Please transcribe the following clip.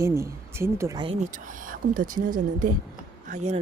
제니도 라인이 조금 더 진해졌는데, 아, 얘는.